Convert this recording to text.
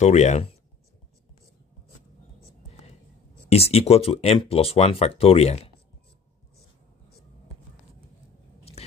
Is equal to m plus 1 factorial.